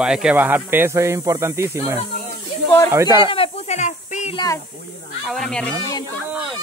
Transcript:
Es que bajar peso es importantísimo. ¿Por qué no me puse las pilas? Ahora me arrepiento.